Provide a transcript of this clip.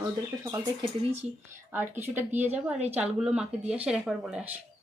ওদেরকে সকাল থেকে খেতে দিয়েছি, আর কিছুটা দিয়ে যাবো, আর এই চালগুলো মাকে দিয়ে আসি, আর একবার বলে আসি।